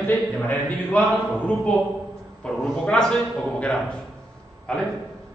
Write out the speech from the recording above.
De manera individual, por grupo clase o como queramos, ¿vale?